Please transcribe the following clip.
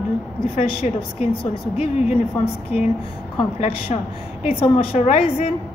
different shade of skin tone. It will give you uniform skin complexion. It's a moisturizing.